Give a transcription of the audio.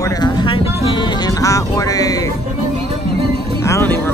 Ordered a Heineken and I ordered, I don't even